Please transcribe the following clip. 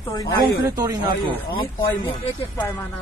Կոնկրետ օրինակով։ Անպայման։ Եկեք պայմանա։